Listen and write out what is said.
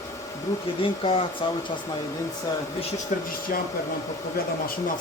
Drut jedynka, cały czas na jedynce, 240 A nam podpowiada maszyna.